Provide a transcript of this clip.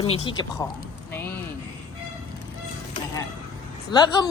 มีที่เก็บของนี่ นะฮะ แล้วก็